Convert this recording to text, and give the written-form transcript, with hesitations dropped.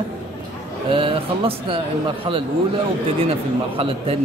خلصنا المرحلة الأولى وابتدينا في المرحلة الثانية.